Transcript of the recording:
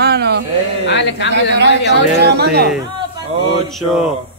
Mano. Ah, le cambio de 9 a 8. 7, 8.